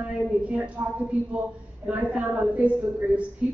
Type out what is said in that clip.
You can't talk to people. And I found on the Facebook groups, people